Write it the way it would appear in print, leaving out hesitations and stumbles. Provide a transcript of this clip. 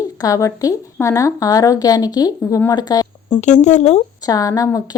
కాబట్టి మన ఆరోగ్యానికి గుమ్మడికాయ గింజలు చాలా ముఖ్యం.